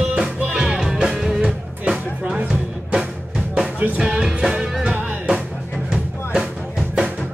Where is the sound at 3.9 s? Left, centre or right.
Centre.